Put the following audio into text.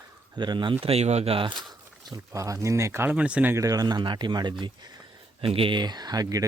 ಅದರ ನಂತರ ಇವಾಗ ಸ್ವಲ್ಪ ನಿನ್ನೆ ಕಾಳುಮೆಣಸಿನ ಗಿಡಗಳನ್ನು ನಾಟಿ ಮಾಡಿದ್ವಿ. ಹಾಗೆ ಆ ಗಿಡ.